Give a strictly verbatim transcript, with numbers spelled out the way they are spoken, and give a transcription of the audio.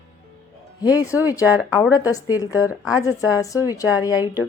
हे सुविचार आवडत असतील तर आजचा सुविचार या यूट्यूब.